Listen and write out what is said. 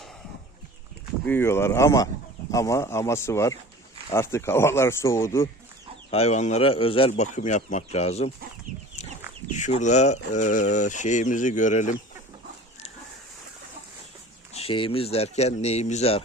Büyüyorlar ama aması var. Artık havalar soğudu. Hayvanlara özel bakım yapmak lazım. Şurada şeyimizi görelim. Şeyimiz derken neyimizi.